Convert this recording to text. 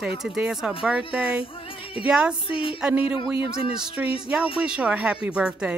Today is her birthday. If y'all see Anita Williams in the streets, y'all wish her a happy birthday.